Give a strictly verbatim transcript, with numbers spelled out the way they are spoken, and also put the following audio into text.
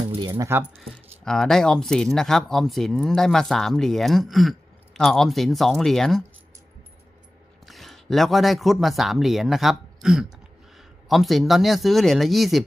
หนึ่งเหรียญนะครับ ได้ออมสินนะครับออมสินได้มาสามเหรียญ ออมสินสองเหรียญ แล้วก็ได้ครุฑมาสามเหรียญนะครับ ออมสินตอนนี้ซื้อเหรียญละยี่สิบ